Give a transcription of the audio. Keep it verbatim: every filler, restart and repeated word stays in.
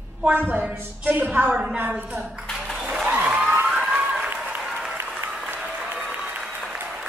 Horn players, Jacob Howard and Natalie Cook.